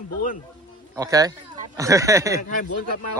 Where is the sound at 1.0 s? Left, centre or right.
Centre.